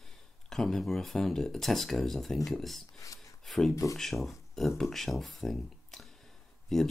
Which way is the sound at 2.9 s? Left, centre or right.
Left.